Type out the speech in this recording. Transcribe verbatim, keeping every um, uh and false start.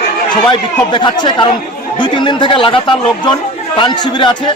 সবাই বিক্ষোভ দেখাচ্ছে, কারণ দুই তিন দিন থেকে লাগাতার লোকজন ত্রাণ শিবিরে আছে।